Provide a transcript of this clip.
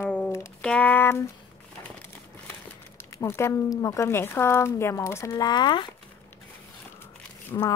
Cam, màu cam nhạt hơn và màu xanh lá. Màu.